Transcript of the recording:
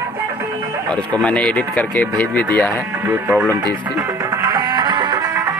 और इसको मैंने एडिट करके भेज भी दिया है, जो प्रॉब्लम थी इसकी।